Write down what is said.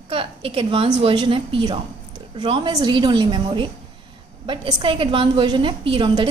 का एक advance version है PROM। ROM is read only memory, but इसका एक एडवांस वर्जन है PROM, that